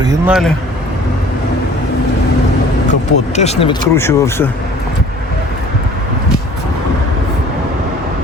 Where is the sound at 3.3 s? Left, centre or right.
Centre.